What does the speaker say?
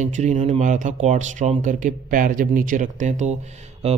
Century इन्होंने मारा था क्वाड स्ट्रॉम करके, पैर जब नीचे रखते हैं तो।